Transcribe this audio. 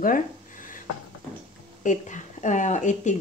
80.